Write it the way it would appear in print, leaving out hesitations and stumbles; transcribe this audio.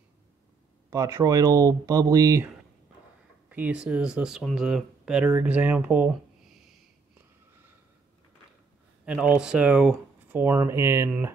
Botryoidal bubbly pieces. This one's a better example. And also form in